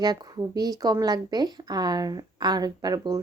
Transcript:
খুবই কম লাগবে। আর আরেকবার বলছি।